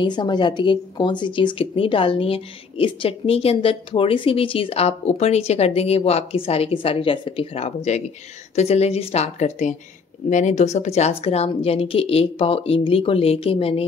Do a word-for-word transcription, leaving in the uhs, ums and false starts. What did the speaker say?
नहीं समझ आती कि कौन सी चीज़ कितनी डालनी है। इस चटनी के अंदर थोड़ी सी भी चीज़ आप ऊपर नीचे कर देंगे वो आपकी सारी की सारी रेसिपी ख़राब हो जाएगी। तो चलिए जी स्टार्ट करते हैं। मैंने दो सौ पचास ग्राम यानी कि एक पाव इमली को लेके मैंने।